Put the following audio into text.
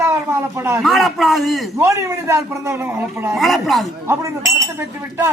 மாலப்படாது. மாலப்படாது. யோனி மனிதால் பிறந்தவனும் ஆளப்படாது. ஆளப்படாது. அப்படின்னு வரத்தை பெற்று விட்டால்.